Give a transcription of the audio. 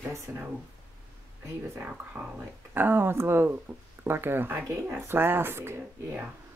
That's an old, he was alcoholic. Oh, it's a little, like a I guess. Flask. Yeah.